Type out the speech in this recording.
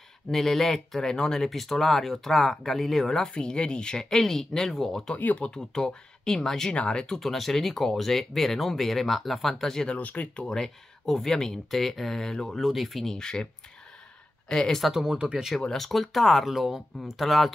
Nelle lettere, no, nell'epistolario tra Galileo e la figlia, e dice: e lì nel vuoto io ho potuto immaginare tutta una serie di cose, vere e non vere, ma la fantasia dello scrittore ovviamente lo definisce. È stato molto piacevole ascoltarlo, tra l'altro.